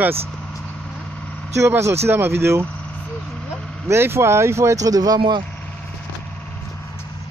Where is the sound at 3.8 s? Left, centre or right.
Right.